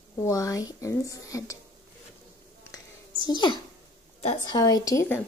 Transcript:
Y and Z. So yeah, that's how I do them.